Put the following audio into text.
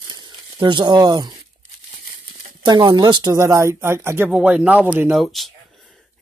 There's a thing on Lista that I give away novelty notes.